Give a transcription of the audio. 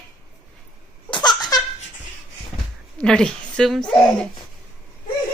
ನೋಡಿ, ಸುಮ್ಮನೆ.